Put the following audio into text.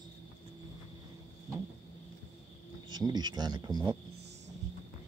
Somebody's trying to come up.